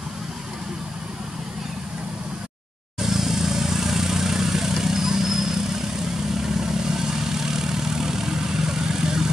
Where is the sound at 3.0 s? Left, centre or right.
Centre.